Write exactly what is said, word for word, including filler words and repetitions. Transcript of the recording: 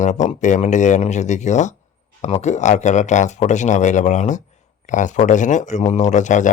അതിനൊപ്പം പേയ്മെൻറ്റ് ചെയ്യാനും ശ്രദ്ധിക്കുക. നമുക്ക് ആൾ കേരള ട്രാൻസ്പോർട്ടേഷൻ അവൈലബിൾ ആണ്. ട്രാൻസ്പോർട്ടേഷന് ഒരു മുന്നൂറ് രൂപ ചാർജ്.